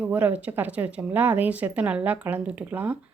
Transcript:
ஊற வச்சு கரைச்சி வச்சோம்ல, அதையும் சேர்த்து நல்லா கலந்து விட்டுக்கலாம்.